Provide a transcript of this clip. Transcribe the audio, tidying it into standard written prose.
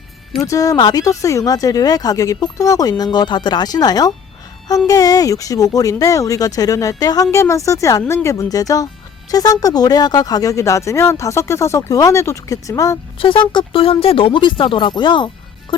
요즘 아비도스 융화 재료의 가격이 폭등하고 있는 거 다들 아시나요? 한 개에 65골인데 우리가 재련할 때 한 개만 쓰지 않는 게 문제죠. 최상급 오레아가 가격이 낮으면 5개 사서 교환해도 좋겠지만 최상급도 현재 너무 비싸더라고요.